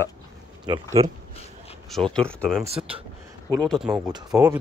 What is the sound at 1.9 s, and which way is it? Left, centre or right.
Speech, centre.